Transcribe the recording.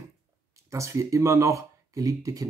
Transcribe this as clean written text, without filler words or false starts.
dass wir immer noch geliebte Kinder